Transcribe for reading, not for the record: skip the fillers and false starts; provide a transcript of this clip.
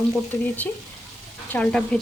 করতে দিয়েছি, চালটা ভেজে।